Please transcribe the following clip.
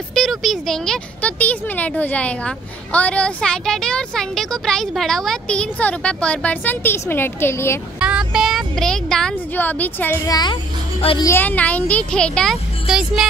50 rupees देंगे तो 30 minute हो जाएगा। और सैटरडे और संडे को प्राइस बढ़ा हुआ है 300 रुपये पर पर्सन 30 मिनट के लिए। यहाँ पे है ब्रेक डांस जो अभी चल रहा है और ये है 9D theatre. तो इसमें।